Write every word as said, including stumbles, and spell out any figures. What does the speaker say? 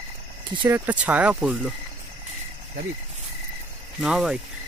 কিসের একটা ছায়া পড়লো। যাবি? না ভাই।